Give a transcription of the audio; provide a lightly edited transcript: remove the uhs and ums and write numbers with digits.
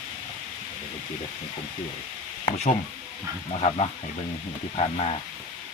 เดี๋ยวผมจีเด้อผมคือผู้ชม นะครับเนาะให้เบิ่งที่ผ่านมา